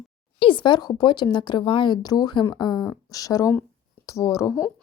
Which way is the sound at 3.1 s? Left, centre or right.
Left.